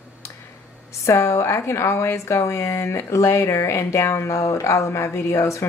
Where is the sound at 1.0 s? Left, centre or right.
Left.